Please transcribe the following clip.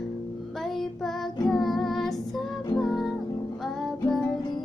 May pag-asa bang mabalik?